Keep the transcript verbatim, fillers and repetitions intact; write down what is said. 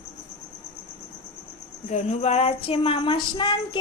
गणूबाळाचे मामा स्नान.